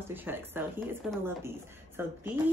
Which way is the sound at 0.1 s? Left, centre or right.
Centre.